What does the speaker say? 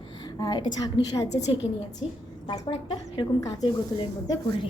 এটা ছাঁকনির সাহায্যে ছেঁকে নিয়েছি। তারপর একটা এরকম কাঁচের বোতলের মধ্যে ভরে।